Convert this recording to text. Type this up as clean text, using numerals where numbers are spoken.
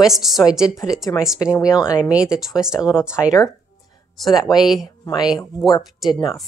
Twist, so I did put it through my spinning wheel and I made the twist a little tighter so that way my warp did not